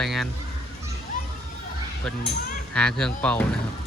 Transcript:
งาน เพิ่นหาเครื่องเป่านะครับ